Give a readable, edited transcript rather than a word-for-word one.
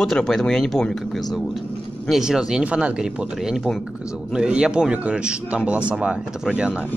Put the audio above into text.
Поттера, поэтому я не помню, как ее зовут. Не, серьезно, я не фанат Гарри Поттера, я не помню, как ее зовут. Ну, я помню, короче, что там была сова, это вроде она.